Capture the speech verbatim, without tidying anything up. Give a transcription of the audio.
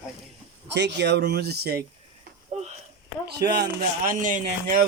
Çek yavrumuzu çek. Şu anda anneyle yavru.